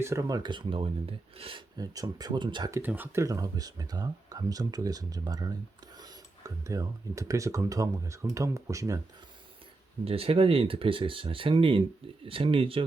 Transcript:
인터페이스란 말 계속 나오고 있는데 좀 표가 좀 작기 때문에 확대를 좀 하고 있습니다. 감성 쪽에서 이제 말하는 건데요. 인터페이스 검토 항목에서 검토 항목 보시면 이제 세 가지 인터페이스가 있어요. 생리적.